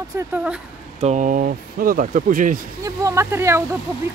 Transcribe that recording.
To... No to tak, to później... Nie było materiału do